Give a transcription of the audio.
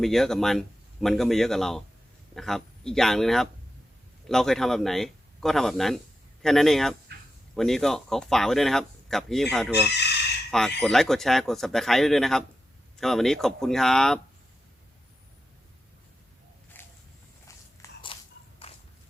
ไม่เยอะกับมัน มันก็ไม่เยอะกับเรา นะครับ อีกอย่างหนึ่งนะครับ เราเคยทำแบบไหนก็ทำแบบนั้น แค่นั้นเองครับ วันนี้ก็ขอฝากไว้ด้วยนะครับ กับพี่ยิ่งพาทัวร์ ฝากกดไลค์กดแชร์กด subscribe ไว้ด้วยนะครับสำหรับวันนี้ขอบคุณครับ